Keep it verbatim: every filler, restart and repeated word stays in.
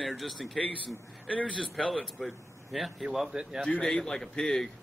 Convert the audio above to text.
There just in case, and, and it was just pellets, but Yeah, he loved it. Yeah, dude ate like a pig.